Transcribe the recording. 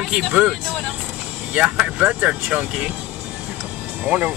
Chunky boots. Yeah, I bet they're chunky. I wonder.